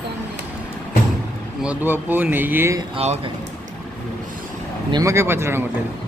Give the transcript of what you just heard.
ముద్దపప్పు, నెయ్యి, ఆవకాయ, నిమ్మకాయ పచ్చడి అనుకుంటుంది.